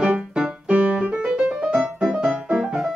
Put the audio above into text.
(no speech)